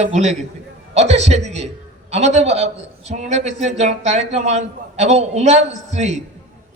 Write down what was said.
ভুলে গেছে। অতএব সেদিকে আমাদের সংগঠনের প্রেসিডেন্ট জনাব তারেক রহমান এবং উনার স্ত্রী।